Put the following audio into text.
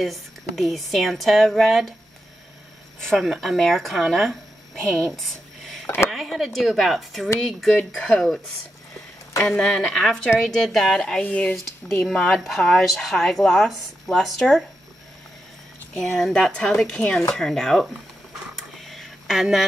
Is the Santa Red from Americana Paints, and I had to do about 3 good coats, and then after I did that I used the Mod Podge High Gloss Luster, and that's how the can turned out. And then